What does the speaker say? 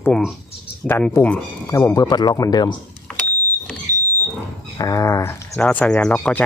ปุ่ม ดันปุ่มนะผมเพื่อปลดล็อกเหมือนเดิม แล้วสัญญาณล็อกก็จะ